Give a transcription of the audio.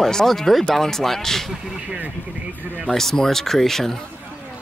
Oh, it's a very balanced lunch. My s'mores creation.